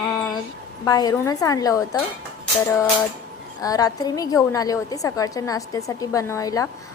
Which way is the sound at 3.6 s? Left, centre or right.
Centre.